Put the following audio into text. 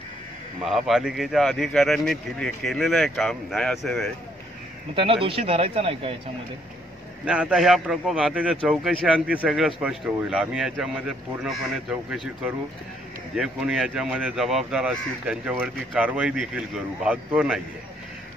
महापालिकेच्या अधिकाऱ्यांनी केलेलं आहे काम, नाही असं नाही. मग त्यांना दोषी धरायचा नाही का याच्यामध्ये? नाही, आता ह्या प्रकोप आता त्या चौकशी अंती सगळं स्पष्ट होईल. आम्ही याच्यामध्ये पूर्णपणे चौकशी करू. जे कोणी याच्यामध्ये जबाबदार असतील त्यांच्यावरती कारवाई देखील करू. भाग तो नाही आहे.